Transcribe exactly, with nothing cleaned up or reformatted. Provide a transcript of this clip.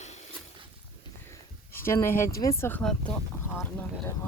Ще не геть висохла, то гарно вириваю.